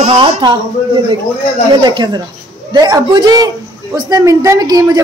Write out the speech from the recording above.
बुखार था। ये देखें जरा, दे अब्बू जी, उसने मिन्नतें भी की मुझे।